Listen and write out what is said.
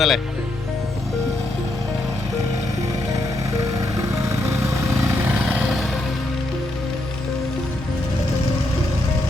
അല്ലേ?